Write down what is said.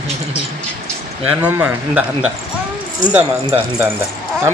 வேணுமாம்மா? இந்தா இந்தா இந்தாம்மா, இந்தா இந்தா இந்தா.